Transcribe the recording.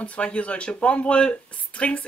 Und zwar hier solche Baumwollstrings.